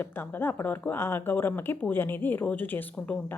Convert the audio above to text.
చెప్తాం కదా, అప్పటి వరకు ఆ గౌరమ్మకి పూజ అనేది రోజు చేసుకుంటూ ఉంటాం.